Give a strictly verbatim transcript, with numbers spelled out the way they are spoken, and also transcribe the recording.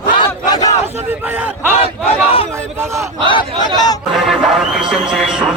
ডাক এসেছে।